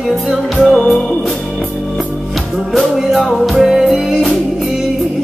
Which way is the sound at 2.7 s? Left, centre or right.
Centre.